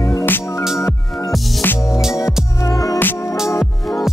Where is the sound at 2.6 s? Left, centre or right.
Left.